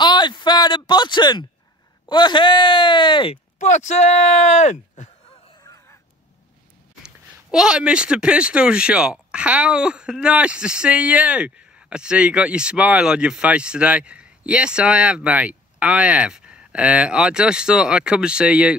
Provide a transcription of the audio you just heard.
I found a button! Hey! Button! Why, Mr. Pistolshot? How nice to see you. I see you got your smile on your face today. Yes, I have, mate. I have. I just thought I'd come and see you.